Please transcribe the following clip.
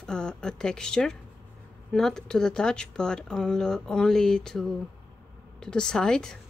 a texture, not to the touch, but only to the side.